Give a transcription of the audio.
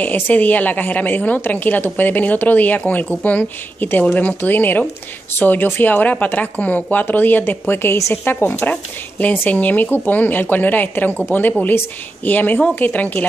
Ese día la cajera me dijo: no, tranquila, tú puedes venir otro día con el cupón y te devolvemos tu dinero. So, yo fui ahora para atrás como 4 días después que hice esta compra. Le enseñé mi cupón, el cual no era este, era un cupón de Publix. Y ella me dijo: ok, tranquila.